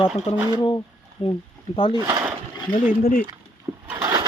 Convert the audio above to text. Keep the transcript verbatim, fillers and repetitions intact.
Batang ka ng hero. Oh, ang tali. Dali, dali.